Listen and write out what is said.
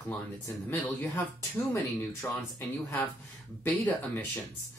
Line that's in the middle, you have too many neutrons and you have beta emissions.